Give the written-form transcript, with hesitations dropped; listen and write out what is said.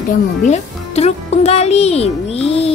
Ada mobil truk penggali. Wih,